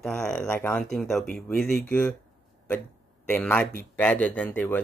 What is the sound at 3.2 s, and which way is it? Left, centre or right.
Speech, centre.